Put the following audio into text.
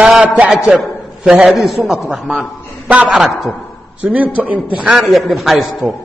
Laa tacjab fa haadihi sunnatu raxmaan. Daad aragto muslimiintu imtixaan iyo dhib haysto.